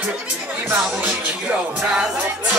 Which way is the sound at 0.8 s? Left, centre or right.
Right.